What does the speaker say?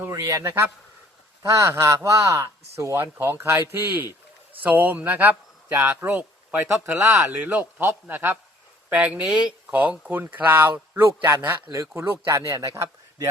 ทุเรียนนะครับ ถ้าหากว่าสวนของใครที่โทรมนะครับ จากโรคไฟทอปธอร่าหรือโรคท็อปนะครับ แปลงนี้ของคุณคลาวลูกจันทร์ฮะหรือคุณลูกจันทร์เนี่ยนะครับเดี๋ยว